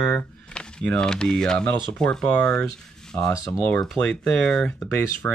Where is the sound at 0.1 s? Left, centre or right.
Centre.